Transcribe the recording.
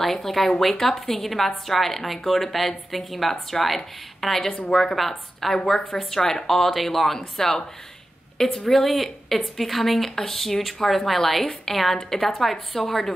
Life. Like, I wake up thinking about Stride and I go to bed thinking about Stride, and I just work for Stride all day long. So it's becoming a huge part of my life, and that's why it's so hard to